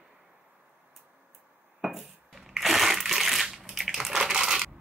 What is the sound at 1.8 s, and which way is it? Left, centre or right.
Shuffling cards, centre.